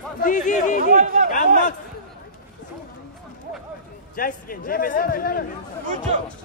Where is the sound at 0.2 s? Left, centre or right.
Left.